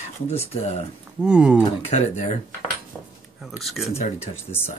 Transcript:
We'll just kind of cut it there. That looks good. Since I already touched this side.